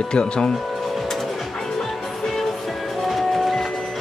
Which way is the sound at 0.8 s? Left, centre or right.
Centre.